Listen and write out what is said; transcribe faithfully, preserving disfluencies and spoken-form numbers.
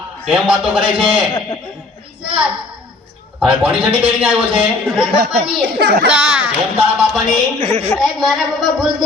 કેમ વાતો કરે છે? સર. હવે કોની ચડ્ડી પહેરીને આવ્યો છે? મારા બાપાની. કેમ તારા બાપાની? સાહેબ, મારા બાપા ભૂલ.